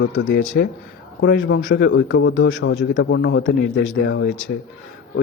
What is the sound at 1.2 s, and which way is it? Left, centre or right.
A man's voice, left.